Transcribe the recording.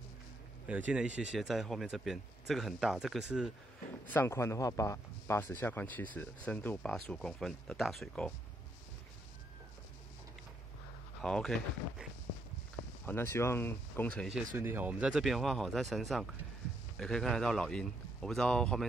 有进了一些些在后面这边，这个很大，这个是上宽的话80，下宽70，深度85公分的大水沟。好，OK，好，那希望工程一切顺利哈。我们在这边的话，哈，在山上也可以看得到老鹰，我不知道画面。